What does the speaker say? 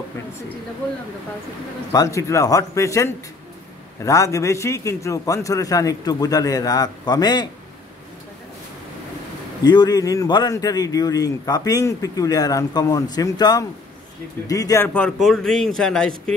Pulsatilla বললাম তো, pulsatilla. Pulsatilla hot patient, রাগ বেশি কিন্তু কনসোলেশন একটু বোঝালে রাগ কমে। Urine involuntary during coughing, peculiar uncommon symptom. Desire for cold drinks and ice cream.